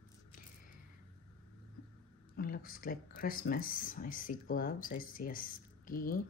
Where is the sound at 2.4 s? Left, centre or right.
Left.